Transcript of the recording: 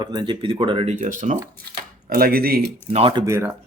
అని చెప్పి ఇది కూడా రెడీ చేస్తున్నాం. అలాగే ఇది నాటు బీర.